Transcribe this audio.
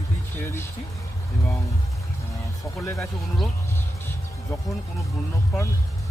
ছেড়ে দিচ্ছি। এবং সকলের কাছে অনুরোধ, যখন কোনো বন্যপ্রাণ